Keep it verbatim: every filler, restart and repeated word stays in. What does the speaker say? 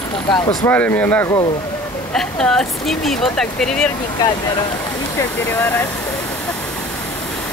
Посмотри мне на голову. Сними вот так, переверни камеру. Еще переворачивай.